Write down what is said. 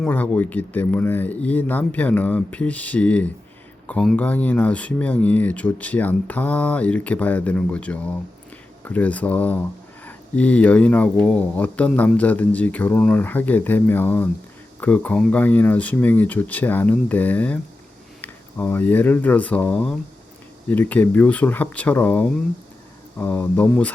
하고 있기 때문에 이 남편은 필시 건강이나 수명이 좋지 않다 이렇게 봐야 되는 거죠. 그래서 이 여인하고 어떤 남자든지 결혼을 하게 되면 그 건강이나 수명이 좋지 않은데 예를 들어서 이렇게 묘술합처럼 너무